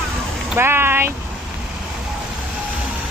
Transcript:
Bye.